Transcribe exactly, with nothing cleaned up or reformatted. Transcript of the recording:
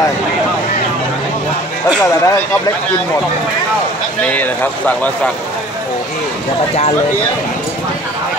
แล้วก็แต่นั้นก๊อฟเล็กกินหมด นี่นะครับสักรอยสัก โอ้พี่อย่าประจานเลย